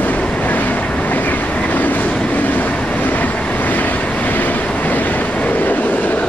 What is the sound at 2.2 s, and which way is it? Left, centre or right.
Vehicle, left.